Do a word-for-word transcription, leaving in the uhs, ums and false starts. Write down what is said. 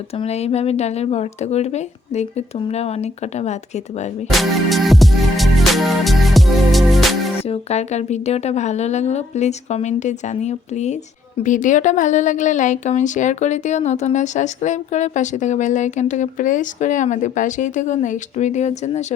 তোমরা এইভাবে ডালের ভর্তা করবে, দেখবে তোমরা অনেক কটা ভাত খেতে পারবে। তো কার কার ভিডিওটা ভালো লাগলো প্লিজ কমেন্টে জানিও প্লিজ। ভিডিওটা ভালো লাগলে like, comment, share করে দিও। নতুনরা সাবস্ক্রাইব করে পাশে থাকা বেল আইকনটাকে প্রেস করে আমাদের পাশেই থেকো নেক্সট ভিডিওর জন্য।